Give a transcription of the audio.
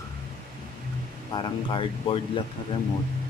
Parang cardboard lang na remote.